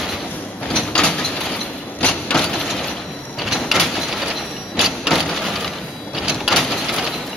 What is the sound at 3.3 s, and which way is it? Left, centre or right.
Sliding door, centre.